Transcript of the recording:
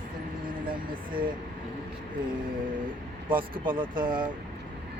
Sistemin yenilenmesi, baskı balata.